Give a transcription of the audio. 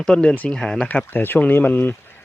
ต้นเดือนสิงหานะครับ แต่ช่วงนี้มัน